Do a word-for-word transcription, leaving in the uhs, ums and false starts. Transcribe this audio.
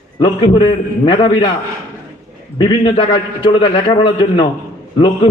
লক্ষ্মীপুরের মেধাবীরা বিভিন্ন জায়গায় চলে যায় লেখাপড়ার জন্য। লক্ষ্মী।